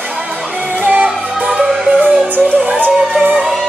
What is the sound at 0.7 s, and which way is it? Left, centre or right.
Music, right.